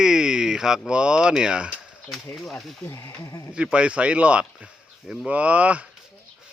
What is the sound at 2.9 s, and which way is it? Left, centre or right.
Speech, left.